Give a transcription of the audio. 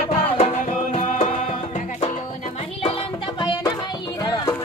పాలనలోన. ప్రగతిలోన మహిళలంతా పయనమైరా.